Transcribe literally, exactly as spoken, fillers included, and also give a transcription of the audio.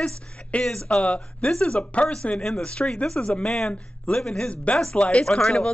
This is a, this is a person in the street. This is a man living his best life. It's until, carnival.